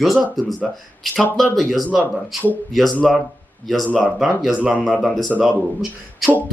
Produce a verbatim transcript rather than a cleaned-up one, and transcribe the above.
Göz attığımızda kitaplarda yazılardan çok yazılar yazılardan, yazılanlardan dese daha doğru olmuş. Çok.